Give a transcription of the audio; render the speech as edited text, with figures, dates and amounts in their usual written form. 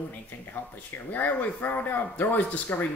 Anything to help us here. We found out. They're always discovering.